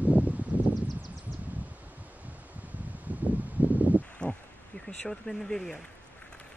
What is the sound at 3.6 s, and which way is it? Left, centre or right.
Rustling leaves, right.